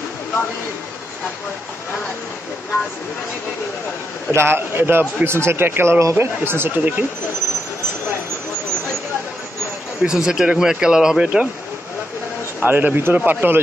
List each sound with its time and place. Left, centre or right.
4.3 s a man's voice: right
6.8 s a man's voice: right
10.0 s speech: centre
12.5 s a man's voice: right